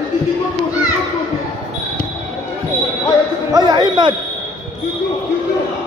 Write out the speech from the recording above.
هيا عماد.